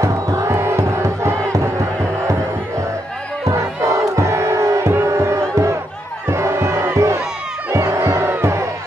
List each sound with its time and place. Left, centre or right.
0.0 s crowd: right
3.4 s crowd: right
5.1 s music: right